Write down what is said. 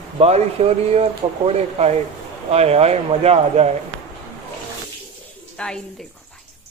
बारिश हो रही है और पकोड़े खाए, आए आए मज़ा आ जाए। स्टाइल देखो भाई।